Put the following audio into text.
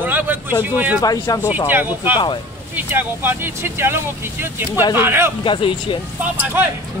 珍珠石斑一箱多少？我不知道哎。 4只500，你7只拢有去少，应该是1000。 800块。应。